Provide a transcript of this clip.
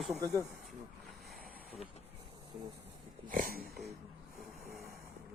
Сумка йде? Хорошо.